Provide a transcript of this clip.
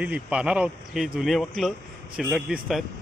पाहणार आहोत. हे जुने वक्ल शिल्लक दिसत आहेत.